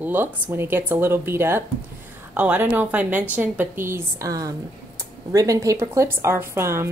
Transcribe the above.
Looks when it gets a little beat up. Oh, I don't know if I mentioned, but these ribbon paper clips are from